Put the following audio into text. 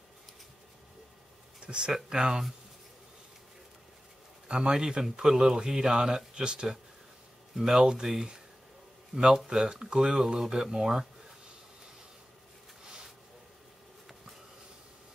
to set down. I might even put a little heat on it just to melt the glue a little bit more.